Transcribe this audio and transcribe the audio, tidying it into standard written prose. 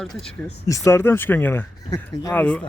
Çıkıyoruz. İstavrit'e mi çıkıyorsun gene? Abi.